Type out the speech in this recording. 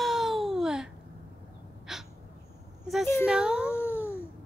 Is that snow?